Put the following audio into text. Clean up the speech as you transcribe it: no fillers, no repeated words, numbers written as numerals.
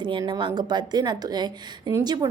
எண்ணெய் வாங்க பார்த்து நான் இஞ்சி பூண்டு.